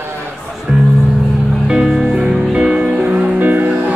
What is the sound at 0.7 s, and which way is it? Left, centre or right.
Music, centre.